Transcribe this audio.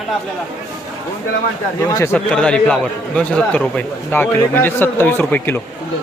270 झाली फ्लावर, 270 रुपये 10 किलो, म्हणजे 27 रुपये किलो.